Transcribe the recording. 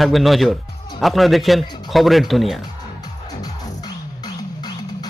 থাকবে নজর। আপনারা দেখছেন খবরের দুনিয়া।